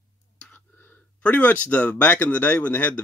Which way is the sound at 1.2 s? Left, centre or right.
Left.